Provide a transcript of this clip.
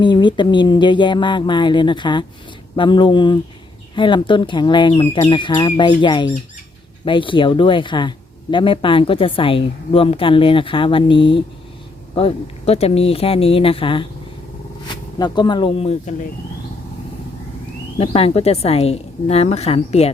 มีวิตามินเยอะแยะมากมายเลยนะคะ บำรุงให้ลำต้นแข็งแรงเหมือนกันนะคะ ใบใหญ่ ใบเขียวด้วยค่ะ และแม่ปานก็จะใส่รวมกันเลยนะคะ วันนี้ ก็จะมีแค่นี้นะคะ เราก็มาลงมือกันเลย แม่ปานก็จะใส่น้ำมะขามเปียก